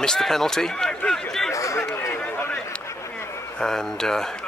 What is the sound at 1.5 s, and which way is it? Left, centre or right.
Chatter, left.